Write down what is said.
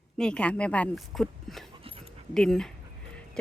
นี่ค่ะแม่บ้านขุด ดิน